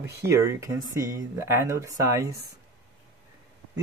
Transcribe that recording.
Here you can see the anode size.